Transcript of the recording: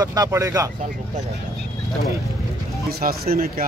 भुगतना पड़ेगा। इस हादसे में क्या?